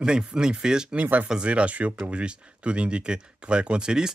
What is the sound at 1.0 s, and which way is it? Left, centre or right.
Speech, right.